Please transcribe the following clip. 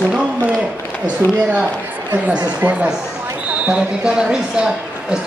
Su nombre estuviera en las escuelas, para que cada risa.